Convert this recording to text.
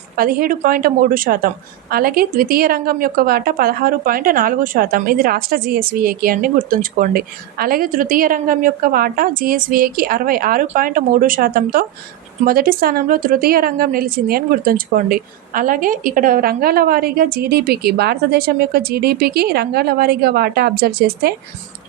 17.3%. అలాగే ద్వితీయ రంగం యొక్క వాటా 16.4%. ఇది రాష్ట్ర జిఎస్విఏకి అని గుర్తుంచుకోండి. అలాగే తృతీయ రంగం యొక్క వాటా జిఎస్విఏకి 66.3%తో మొదటి స్థానంలో తృతీయ రంగం నిలిచింది అని గుర్తుంచుకోండి. అలాగే ఇక్కడ రంగాల వారీగా జీడిపికి, భారతదేశం యొక్క జీడిపికి రంగాల వారీగా వాటా అబ్జర్వ్ చేస్తే.